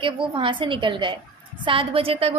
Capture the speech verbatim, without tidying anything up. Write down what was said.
के वो वहाँ से निकल गए। सात बजे तक।